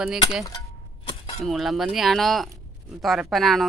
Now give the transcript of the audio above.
പന്നിയൊക്കെ മുള്ളൻപന്നിയാണോ തൊരപ്പനാണോ?